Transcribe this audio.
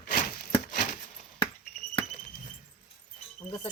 Hanggang sa.